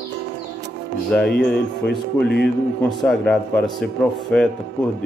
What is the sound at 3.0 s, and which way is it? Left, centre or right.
Speech, centre.